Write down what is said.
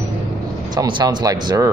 It almost sounds like Xur.